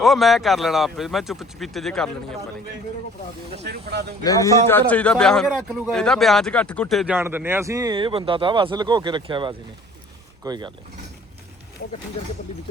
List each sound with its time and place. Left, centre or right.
0.0 s a man's voice: centre
3.6 s speech: right
4.2 s a man's voice: centre